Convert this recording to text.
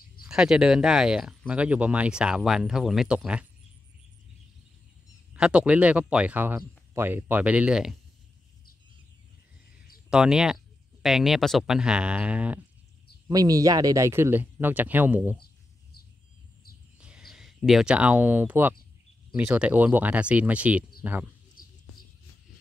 ถ้าจะเดินได้อะมันก็อยู่ประมาณอีก3 วัน ถ้าฝนไม่ตกนะ ถ้าตกเรื่อยๆก็ปล่อยเขาครับ ปล่อยไปเรื่อยๆ ตอนนี้แปลงนี้ประสบปัญหา ไม่มีหญ้าใดๆขึ้นเลย นอกจากแห้วหมู เดี๋ยวจะเอาพวก มีโซไตโอนบวกอาทาซีนมาฉีดนะครับ